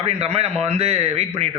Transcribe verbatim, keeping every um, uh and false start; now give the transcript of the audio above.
அப்படின்ற மாதிரி நம்ம வந்து வெயிட் பண்ணிட்டு.